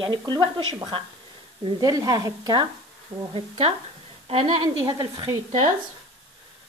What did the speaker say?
يعني كل واحد واش بغى. ندير لها هكا وهكا. أنا عندي هذا ال friteuse.